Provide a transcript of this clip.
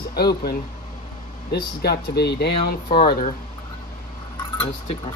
Open. This has got to be down farther. Let's stick my